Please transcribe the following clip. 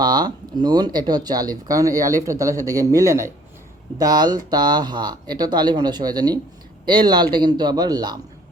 নুন, এটা হচ্ছে আলিফ, কারণ এই আলিফটা দালের সাথে গিয়ে মিলে নাই। দাল তা হা, এটা তো আলিফ আমরা সবাই জানি। এই লালটা কিন্তু আবার লাম।